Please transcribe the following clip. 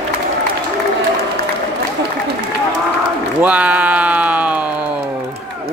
Wow.